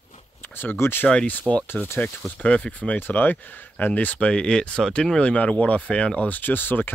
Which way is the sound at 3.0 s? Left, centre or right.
Left.